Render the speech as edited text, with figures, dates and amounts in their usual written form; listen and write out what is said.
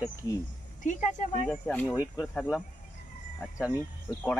কি। ঠিক আছে ভাই। ঠিক আছে, আমি ওয়েট করে থাকলাম। আচ্ছা, আমি ওই কড়াই।